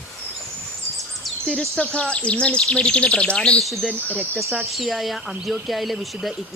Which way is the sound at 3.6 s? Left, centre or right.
Centre.